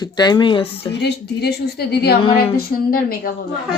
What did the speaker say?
ঠিক টাইমেই এসছে। ধীরে ধীরে সুস্থে দিদি, আমার একদম সুন্দর মেকআপ হবে।